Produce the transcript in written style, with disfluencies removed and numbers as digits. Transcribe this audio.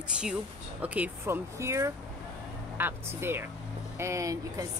Tube, okay, from here up to there, and you can see.